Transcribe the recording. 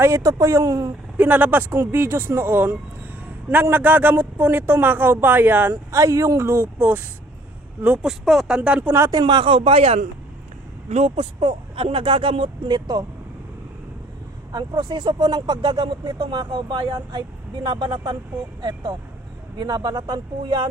Ay ito po yung pinalabas kong videos noon nang nagagamot po nito, mga kaubayan, ay yung lupus. Lupus po, tandaan po natin, mga kaubayan. Lupus po ang nagagamot nito. Ang proseso po ng paggagamot nito, mga kaubayan, ay binabalatan po ito. Binabalatan po yan.